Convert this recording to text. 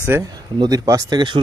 নদীর পাশ থেকে শুরু।